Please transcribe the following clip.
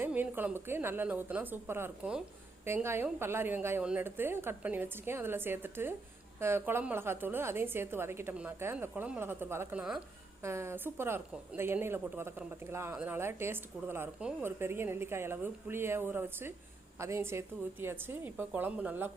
மீன் குழம்புக்கு நல்லெண்ணெய் ஊற்றினா சூப்பராக இருக்கும். வெங்காயம், பல்லாரி வெங்காயம் ஒன்று எடுத்து கட் பண்ணி வச்சுருக்கேன். அதில் சேர்த்துட்டு குழம்பு மிளகாத்தூள் அதையும் சேர்த்து வதக்கிட்டோம்னாக்க, அந்த குழம்பு மிளகாத்தூள் வதக்கினா சூப்பராக இருக்கும். இந்த எண்ணெயில் போட்டு வதக்குறோம் பார்த்தீங்களா, அதனால் டேஸ்ட் கூடுதலாக இருக்கும். ஒரு பெரிய நெல்லிக்காய் அளவு புளியை ஊற வச்சு அதையும் சேர்த்து ஊற்றியாச்சு. இப்போ குழம்பு நல்லா